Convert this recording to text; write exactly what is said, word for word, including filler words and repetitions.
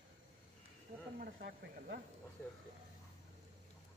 Open ಮಾಡೋ ಸಾಕ್ಬೇಕಲ್ವಾ?